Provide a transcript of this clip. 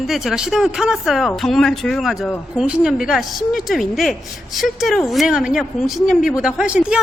근데 제가 시동을 켜놨어요. 정말 조용하죠. 공신연비가 16.2인데 실제로 운행하면요, 공신연비보다 훨씬.